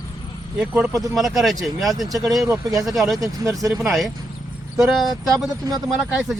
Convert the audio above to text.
एक खोड पद्धत मला करायची आहे. मी आज त्यांच्याकडे रोपे घ्यायसाठी आलो आहे, त्यांची नर्सरी पण आहे. तर त्याबद्दल तुम्ही आता मला काय सजेस्ट?